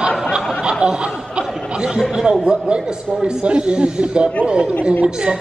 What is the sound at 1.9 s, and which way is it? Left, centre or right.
Speech, centre.